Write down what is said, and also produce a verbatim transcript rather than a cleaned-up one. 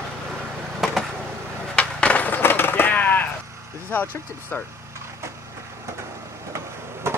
Yeah. This is how trick tips start.